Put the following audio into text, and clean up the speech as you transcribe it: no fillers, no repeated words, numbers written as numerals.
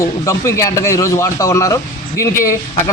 Dumping యార్డ్గా ఈరోజు వాడుతూ ఉన్నారు. దీనికి అక్కడ.